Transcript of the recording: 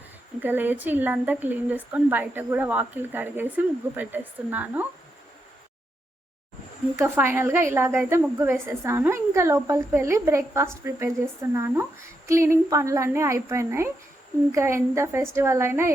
ఇంకా లేచి ఇల్లంతా క్లీన్ చేసుకొని బయట కూడా వాకిలు కడిగేసి ముగ్గు పెట్టేస్తున్నాను. ఇంకా ఫైనల్గా ఇలాగైతే ముగ్గు వేసేసాను. ఇంకా లోపలికి వెళ్ళి బ్రేక్ఫాస్ట్ ప్రిపేర్ చేస్తున్నాను. క్లీనింగ్ పనులన్నీ అయిపోయినాయి. ఇంకా ఎంత ఫెస్టివల్ అయినా.